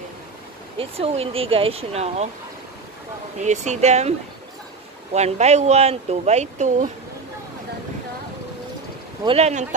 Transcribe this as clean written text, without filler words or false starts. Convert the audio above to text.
It's so windy, guys. You see them? One by one, two by two. Wala nang.